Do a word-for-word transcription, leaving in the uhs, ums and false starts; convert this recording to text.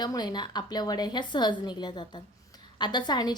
त्यामुळे ना आपल्या वड्या ह्या सहज निघल्या जातात. आता चाळणी.